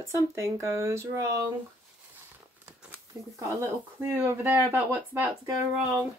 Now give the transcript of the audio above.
Something goes wrong. I think we've got a little clue over there about what's about to go wrong.